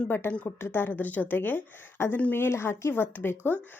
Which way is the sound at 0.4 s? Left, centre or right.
Left.